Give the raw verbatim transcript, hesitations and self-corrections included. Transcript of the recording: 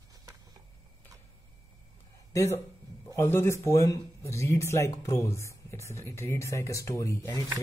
There's, although this poem reads like prose, it's, it reads like a story, and it's